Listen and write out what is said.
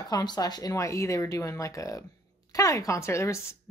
Com/NYE. They were doing like a kind of like a concert. There was